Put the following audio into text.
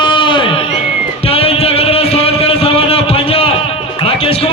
टाळ्यांच्या गजरात स्वागत करा सर्वांना. पंजाब राकेश कुमार.